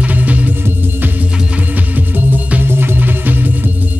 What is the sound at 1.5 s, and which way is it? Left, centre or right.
Music, right.